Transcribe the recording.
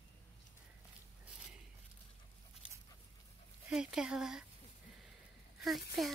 Hi, Bella. Hi, Bella.